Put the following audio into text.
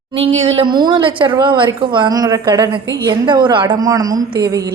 நீங்கள் இதில் 3 லட்ச ரூபா வரைக்கும் வாங்குகிற கடனுக்கு எந்த ஒரு அடமானமும் தேவையில்லை.